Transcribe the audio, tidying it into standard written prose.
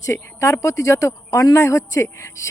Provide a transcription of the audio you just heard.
তার প্রতি যত অন্যায় হচ্ছে।